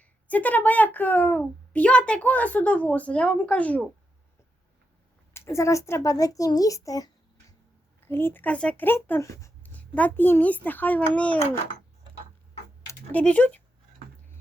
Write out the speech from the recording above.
Це треба як п'яте колесо до воза, я вам кажу. Зараз треба дати їм їсти. Клітка закрита. Дати їм їсти, хай вони прибіжуть.